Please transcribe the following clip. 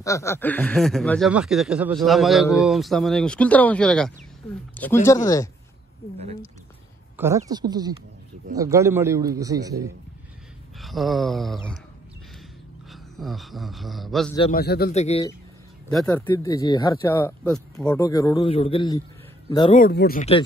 مزه مخکې د قصه. السلام علیکم، السلام علیکم. سکول ته روان شو لګا؟ سکول چېرته دی؟ کرک ته سکول ته ځي؟ ګاډي ماډي وړي که صحیح صحیح. ها ها ها، بس ماشه دلته کې دا ترتیب دی چې هر چا بس په پټو کې روډونه جوړ کړل دي، دا روډ موډ څه.